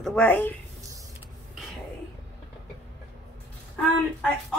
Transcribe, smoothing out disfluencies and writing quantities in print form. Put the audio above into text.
The way. Okay. I